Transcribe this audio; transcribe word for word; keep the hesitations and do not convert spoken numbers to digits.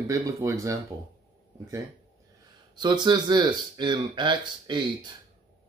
Biblical example. Okay? So it says this in Acts eight.